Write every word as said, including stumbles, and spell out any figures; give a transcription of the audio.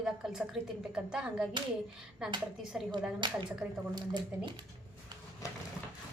ಇವಾಗ ಕಲ್ಸಕ್ರೆ ತಿನ್ಬೇಕಂತ. ಹಾಗಾಗಿ ನಾನು ಪ್ರತಿ ಸರಿ ಹೋದಾಗ ಕಲ್ಸಕ್ರೆ ತೊಗೊಂಡು ಬಂದಿರ್ತೀನಿ.